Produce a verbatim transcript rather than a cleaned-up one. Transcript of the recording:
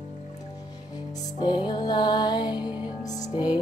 Stay alive, stay.